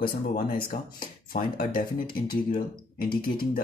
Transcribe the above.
Question number 1 है इसका, find a definite integral indicating the